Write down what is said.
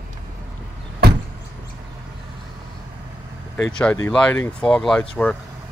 HID lighting, fog lights work.